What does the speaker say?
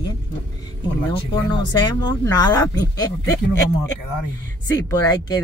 Y no conocemos nada, mi gente. Porque aquí nos vamos a quedar, hijo. Sí, por ahí que.